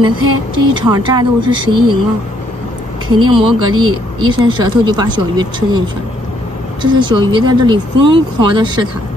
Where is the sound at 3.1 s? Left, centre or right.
Centre.